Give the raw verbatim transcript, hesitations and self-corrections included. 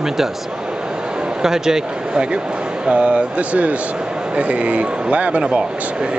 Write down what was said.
Does. Go ahead, Jake. Thank you. Uh, this is a lab in a box.